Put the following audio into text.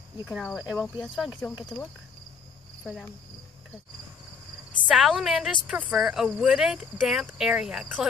It won't be as fun because you won't get to look for them. Salamanders prefer a wooded, damp area close.